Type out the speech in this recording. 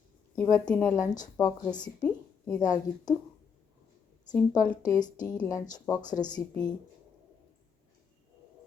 ಇವತ್ತಿನ lunch box recipe ಇದಾಗಿತ್ತು. Simple tasty lunch box recipe.